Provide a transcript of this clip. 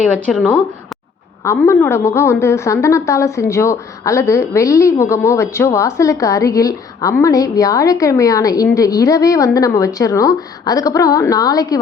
வச்சிடணும். அம்மனோட முகம் வந்து சந்தனத்தால் செஞ்சோ அல்லது வெள்ளி முகமோ வச்சோ வாசலுக்கு அருகில் அம்மனை வியாழக்கிழமையான இன்று இரவே வந்து நம்ம வச்சிடணும். அதுக்கப்புறம் நாளைக்கு.